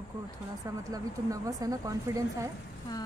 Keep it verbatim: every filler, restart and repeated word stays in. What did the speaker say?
को थोड़ा सा मतलब अभी तो नर्वस है ना, कॉन्फिडेंस है। हाँ।